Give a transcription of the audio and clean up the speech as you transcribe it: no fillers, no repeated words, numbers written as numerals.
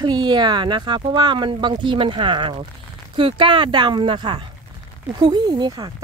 ลียร์นะคะ เพราะว่ามันบางทีมันห่าง คือกล้าดำนะคะ อุ้ยนี่ค่ะ